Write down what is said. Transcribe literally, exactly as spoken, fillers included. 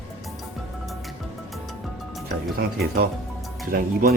자, 이 상태에서 저장 이 번에.